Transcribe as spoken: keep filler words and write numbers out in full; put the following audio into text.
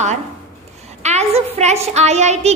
As a fresh I I T.